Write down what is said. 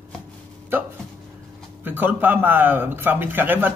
טוב, וכל פעם כבר מתקרב.